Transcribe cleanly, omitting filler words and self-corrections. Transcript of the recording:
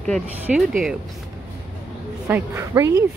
Good shoe dupes. It's like crazy.